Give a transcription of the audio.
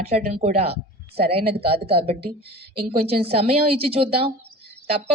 మాట్లాడడం కూడా సరైనది కాదు కాబట్టి ఇంకొంచెం సమయం ఇచ్చి చూద్దాం. తప్ప.